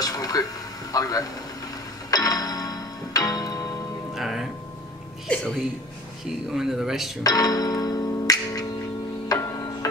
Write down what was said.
Real quick. I'll be back. Alright. So he went to the restroom.